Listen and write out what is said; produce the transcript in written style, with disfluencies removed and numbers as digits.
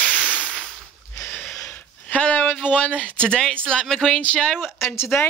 Hello everyone, today it's the Lightning McQueen Show, and today